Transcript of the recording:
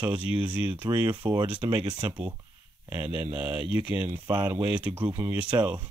Chose to use either 3 or 4 just to make it simple, and then you can find ways to group them yourself.